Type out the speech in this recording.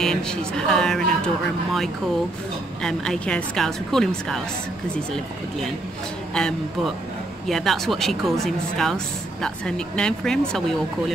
She's her and her daughter and Michael, aka Scouse. We call him Scouse because he's a Liverpudlian. But yeah, that's what she calls him, Scouse. That's her nickname for him, so we all call him.